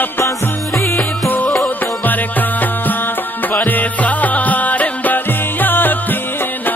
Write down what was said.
گپاں زوری تو دوبر کاں۔ برے زار برے یقین۔